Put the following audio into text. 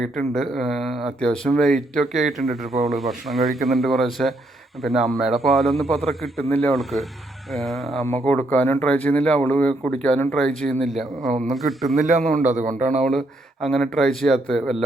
ണ്ട്. അത്യാവശ്യം വെയിറ്റൊക്കെ ആയിട്ടുണ്ട് ഇപ്പോൾ അവൾ. ഭക്ഷണം കഴിക്കുന്നുണ്ട് കുറേശ്ശെ. പിന്നെ അമ്മയുടെ പാലൊന്നും ഇപ്പോൾ അത്ര കിട്ടുന്നില്ല അവൾക്ക്. അമ്മ കൊടുക്കാനും ട്രൈ ചെയ്യുന്നില്ല, അവൾ കുടിക്കാനും ട്രൈ ചെയ്യുന്നില്ല. ഒന്നും കിട്ടുന്നില്ല എന്നുണ്ട്. അതുകൊണ്ടാണ് അവൾ അങ്ങനെ ട്രൈ ചെയ്യാത്തത്.